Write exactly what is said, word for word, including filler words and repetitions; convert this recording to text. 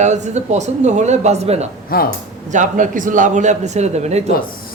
হচ্ছে যে পছন্দ হলে বাঁচবে না, হ্যাঁ, যে আপনার কিছু লাভ হলে আপনি ছেড়ে দেবেন, এই তো। বাস।